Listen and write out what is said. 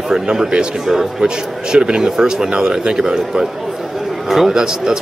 For a number-based converter, which should have been in the first one now that I think about it, but cool. That's.